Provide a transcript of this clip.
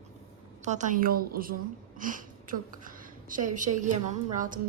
Zaten yol uzun. Çok şey bir şey giyemem. Rahatım.